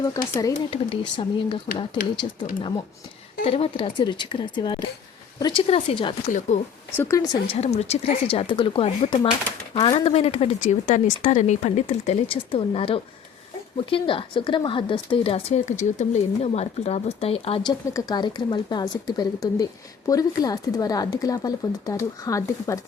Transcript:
ఒక సరైనటువంటి సమయంగా కూడా తెలియజేస్తూ ఉన్నాము. తర్వాత రాశి వృశ్చిక రాశి వారు. వృశ్చిక రాశి జాతకులకు శుక్రుని సంచారం వృశ్చిక రాశి జాతకులకు అద్భుతమా ఆనందమైనటువంటి జీవితాన్ని ఇస్తారని పండితులు తెలియజేస్తూ ఉన్నారు. ముఖ్యంగా శుక్ర మహాదశతో ఈ రాశి వారి జీవితంలో ఎన్నో మార్పులు రాబోస్తాయి. ఆధ్యాత్మిక కార్యక్రమాలపై ఆసక్తి పెరుగుతుంది. పూర్వీకుల ఆస్తి ద్వారా ఆర్థిక లాభాలు పొందుతారు. ఆర్థిక పరిస్థితి.